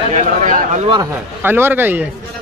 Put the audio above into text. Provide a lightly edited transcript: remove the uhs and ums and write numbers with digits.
अलवर है। अलवर का ही है।